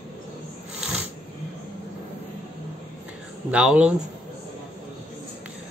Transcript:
Download.